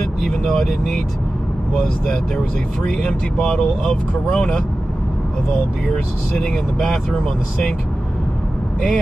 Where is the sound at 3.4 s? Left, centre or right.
Centre.